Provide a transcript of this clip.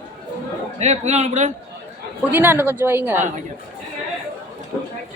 ஏ புதினா கூட. புதினா இன்னும் கொஞ்சம் வைங்க.